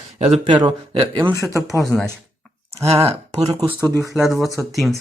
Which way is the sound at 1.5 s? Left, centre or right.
Right.